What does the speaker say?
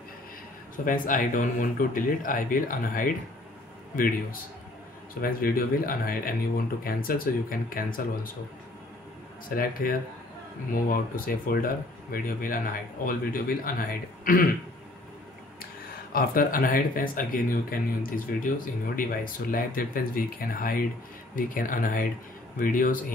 So friends, I don't want to delete, I will unhide videos. So friends, video will unhide, and you want to cancel, so you can cancel also. Select here, move out to save folder, video will unhide, all video will unhide. After unhide friends, again you can use these videos in your device. So like that friends, we can hide, we can unhide videos.